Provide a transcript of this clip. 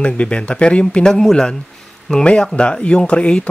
Nagbebenta. Pero yung pinagmulan ng may akda, yung creator.